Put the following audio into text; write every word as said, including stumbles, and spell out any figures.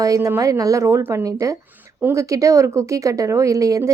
இந்த மாதிரி நல்லா ரோல் பண்ணிவிட்டு உங்ககிட்ட ஒரு குக்கி கட்டரோ இல்லை எந்த.